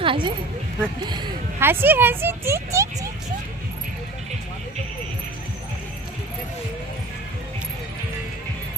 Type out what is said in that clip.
হাসি হাসি হাসি, চিক চিক চিক।